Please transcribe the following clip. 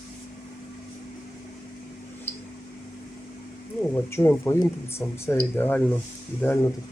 Ну, от, чуємо по імпульсам, все ідеально, ідеально.